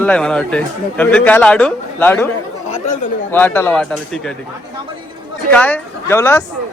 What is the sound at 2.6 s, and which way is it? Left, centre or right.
Chatter, left.